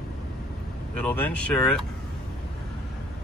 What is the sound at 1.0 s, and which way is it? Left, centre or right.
Speech, centre.